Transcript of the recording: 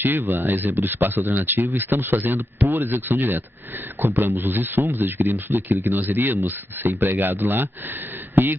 A exemplo do Espaço Alternativo, estamos fazendo por execução direta. Compramos os insumos, adquirimos tudo aquilo que nós iríamos ser empregado lá e